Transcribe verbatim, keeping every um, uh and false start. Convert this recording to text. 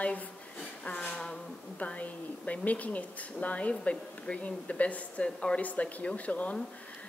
Um, by, by making it live, by bringing the best uh, artists like you, Sharon.